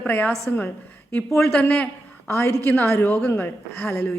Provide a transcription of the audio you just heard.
പ്രയാസങ്ങൾ, ഇപ്പോൾ തന്നെ ആയിരിക്കുന്ന ആ രോഗങ്ങൾ. ഹല്ലേലൂയ.